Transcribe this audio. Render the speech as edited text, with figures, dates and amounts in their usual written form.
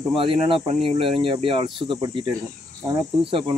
அது என்னென்னா பண்ணி உள்ளே இறங்கி அப்படியே அசுத்தப்படுத்திகிட்டே இருக்கும். அதனால் புதுசாக பண்ண.